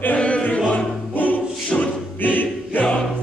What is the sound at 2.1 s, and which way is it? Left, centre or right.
Music, left.